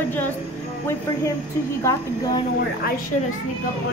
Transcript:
Just wait for him till he got the gun, or I should have sneaked up on.